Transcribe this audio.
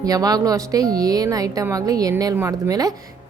ಯಾವಾಗಲೂ ಅಷ್ಟೇ, ಏನು ಐಟಮ್ ಆಗಲಿ ಎಣ್ಣೆಲಿ ಮಾಡಿದ್ಮೇಲೆ.